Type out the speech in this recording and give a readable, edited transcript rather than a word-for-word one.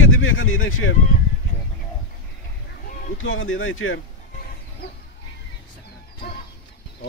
Academy ka nih na i hria em? U Tluang a nih na i hria em?